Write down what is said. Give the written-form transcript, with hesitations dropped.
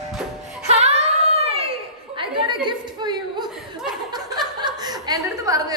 Hi! I got a gift for you. എന്റെ അടുത്ത് പറഞ്ഞു.